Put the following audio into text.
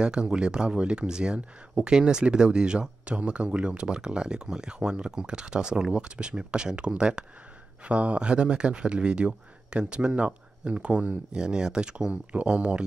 كنقول ليه برافو عليك مزيان. وكاين الناس اللي بداو déjà حتى هما كنقول لهم تبارك الله عليكم الاخوان، راكم كتختصروا الوقت باش ما يبقاش عندكم ضيق. فهذا ما كان في هذا الفيديو، كنتمنى نكون يعني عطيتكم الأمور.